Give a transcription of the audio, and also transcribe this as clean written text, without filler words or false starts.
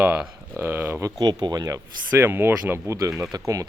Викопування, все можна буде на такому.